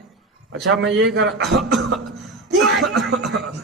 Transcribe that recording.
अच्छा, मैं ये कर।